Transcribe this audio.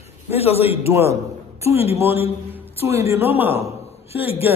Make sure say you do am 2 in the morning, 2 in the normal. Shey you get?